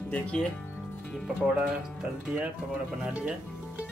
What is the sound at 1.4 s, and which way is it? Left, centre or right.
Speech, centre.